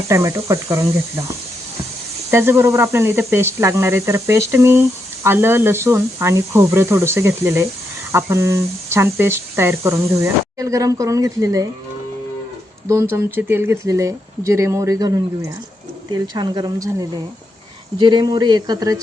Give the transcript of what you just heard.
Tomato cut करून घेतलं. त्याचबरोबर आपल्याला इथे पेस्ट लागणार आहे. तर पेस्ट मी आलं, लसूण आणि खोबरं थोडंसं घेतलेलं आहे. आपण छान पेस्ट तयार करून घेऊया. तेल गरम करून घेतलेलं आहे. 2 चमचे तेल घेतलेले आहे. जिरे मोहरी घालून घेऊया. तेल छान गरम झालेलं आहे. जिरे मोहरी एकत्र.